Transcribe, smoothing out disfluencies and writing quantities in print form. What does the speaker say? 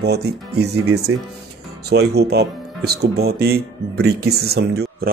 बहुत ही easy way से। सो I hope आप इसको बहुत ही बारीकी से समझो। और।